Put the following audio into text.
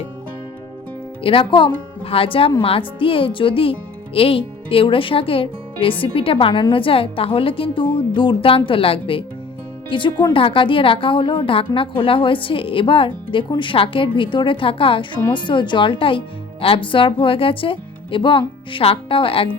এরকম ভাজা মাছ দিয়ে যদি এই তেওড়া শাকের রেসিপিটা বানানো যায় তাহলে কিন্তু দুর্দান্ত লাগবে। কিছুক্ষণ ঢাকা দিয়ে রাখা হলো, ঢাকনা খোলা হয়েছে। এবার দেখুন শাকের ভিতরে থাকা সমস্ত জলটাই অ্যাবজর্ব হয়ে গেছে এবং শাকটাও একদম।